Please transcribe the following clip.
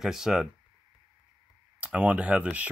Like I said, I wanted to have this